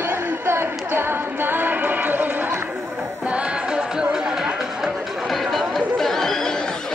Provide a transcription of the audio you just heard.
Jen tak dál náhodou, náhodou, možná potkáme.